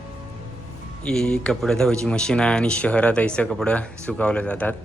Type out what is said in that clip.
ही कपडे धुवायची मशीन आहे आणि शहरात ऐसं कपडे सुकावले जातात.